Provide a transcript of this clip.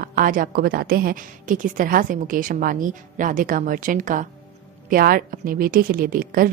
आज आपको बताते हैं कि किस तरह से मुकेश अंबानी राधिका मर्चेंट का प्यार अपने बेटे के लिए देखकर।